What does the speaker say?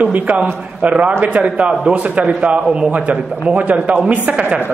To become a Raga Charita, Dosa Charita or Moha Charita. Moha Charita or Missaka Charita.